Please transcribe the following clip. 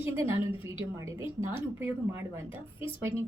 ಹಿಂದೆ ನಾನೊಂದು ವಿಡಿಯೋ ಮಾಡಿದೆ, ನಾನು ಉಪಯೋಗ ಮಾಡುವಂಥ ಫೇಸ್ ವೈಟ್ನಿಂಗ್.